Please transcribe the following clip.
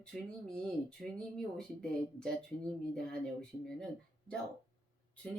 주님이 오실 때 진짜 주님이 내 안에 오시면은 진짜 주님.